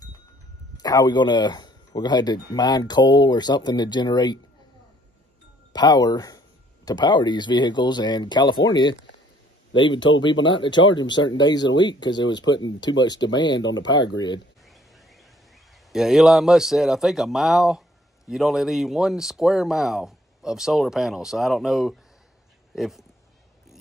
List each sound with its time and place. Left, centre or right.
0.7 s speech: centre
5.7 s speech: centre
13.6 s speech: left
14.1 s speech: centre
15.9 s speech: centre